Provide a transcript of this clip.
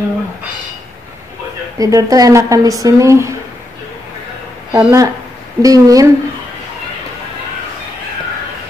Tidur tuh enakan di sini karena dingin.